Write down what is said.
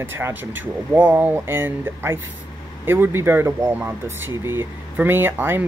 Attach them to a wall, and it would be better to wall mount this TV. For me, I'm